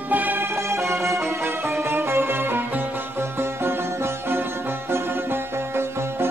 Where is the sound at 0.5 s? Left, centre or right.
Right.